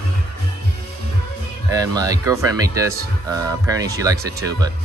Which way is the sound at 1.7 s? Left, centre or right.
Centre.